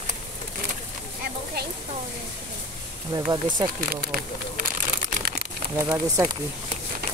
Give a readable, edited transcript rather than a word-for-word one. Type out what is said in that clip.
É bom que é em pó, né? Vou levar desse aqui, vovó. Vou levar desse aqui.